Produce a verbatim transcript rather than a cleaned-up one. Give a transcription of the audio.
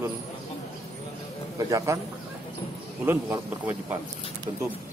Ulun kerjakan, ulun berkewajiban tentu.